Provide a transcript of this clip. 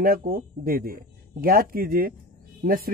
को दे दिए। ज्ञात कीजिए।